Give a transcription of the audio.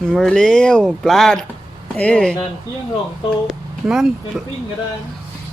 มาเร็วปลา เอ้ ดันเที่ยงรองโต มัน เป็นปิ้งก็ได้นะ